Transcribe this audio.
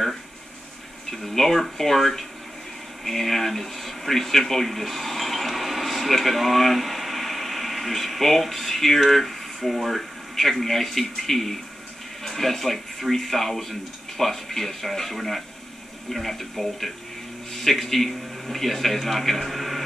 To the lower port, and it's pretty simple. You just slip it on. There's bolts here for checking the ICP. That's like 3,000 plus PSI, so we don't have to bolt it. 60 PSI is not going to